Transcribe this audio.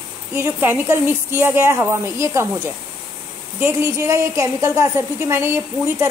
ये जो chemical mix किया गया है हवा में, ये कम हो जाए। देख लीजिएगा ये केमिकल का असर, क्योंकि मैंने ये पूरी तरह।